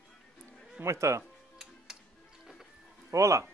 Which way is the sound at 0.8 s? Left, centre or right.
Right.